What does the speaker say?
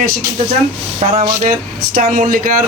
এসে কিনতে চান তারা আমাদের ইস্টার্ন মল্লিকার।